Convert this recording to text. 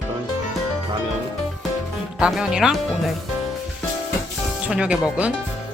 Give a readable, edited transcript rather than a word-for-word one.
라면. 라면이랑 오늘 저녁에 먹은.